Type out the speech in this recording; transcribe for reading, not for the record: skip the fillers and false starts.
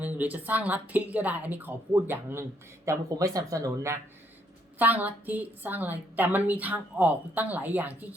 หนึ่งหรือจะสร้างลัทธิก็ได้ อันนี้ขอพูดอย่างหนึ่งแต่ว่าผมไม่สนับสนุนนะ สร้างลัทธิสร้างอะไร แต่มันมีทางออกตั้งหลายอย่างที่